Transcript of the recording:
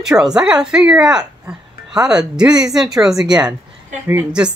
Intros. I got to figure out how to do these intros again. Just